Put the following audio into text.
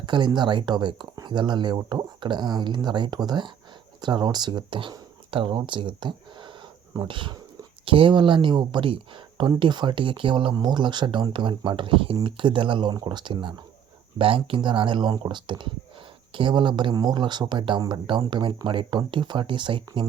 ಸರ್ಕಲಿಂದ right ಹೋಗಬೇಕು. ಇದೆಲ್ಲ layout. ಈ ಕಡೆ ಇಲ್ಲಿಂದ ರೈಟ್ ಹೋದರೆ ಈ ಥರ ರೋಡ್ ಸಿಗುತ್ತೆ, ಈ ಥರ ರೋಡ್ ಸಿಗುತ್ತೆ ನೋಡಿ. ಕೇವಲ ನೀವು ಬರೀ 20-40ಗೆ ಕೇವಲ 3 ಲಕ್ಷ ಡೌನ್ ಪೇಮೆಂಟ್ ಮಾಡಿರಿ. ಇನ್ನು ಮಿಕ್ಕಿದ್ದೆಲ್ಲ ಲೋನ್ ಕೊಡಿಸ್ತೀನಿ ನಾನು. ಬ್ಯಾಂಕಿಂದ ನಾನೇ ಲೋನ್ ಕೊಡಿಸ್ತೀನಿ. ಕೇವಲ ಬರೀ 3 ಲಕ್ಷ ರೂಪಾಯಿ ಡೌನ್ ಪೇಮೆಂಟ್ ಮಾಡಿ 20-40 ಸೈಟ್ ನಿಮ್ಮ.